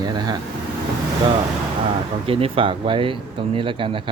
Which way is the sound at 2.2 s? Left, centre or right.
Right.